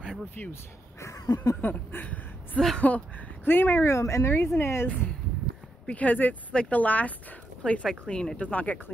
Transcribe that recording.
I refuse. So, cleaning my room, and the reason is because it's like the last place I clean. It does not get cleaned.